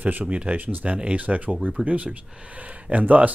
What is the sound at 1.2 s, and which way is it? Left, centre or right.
Speech, right.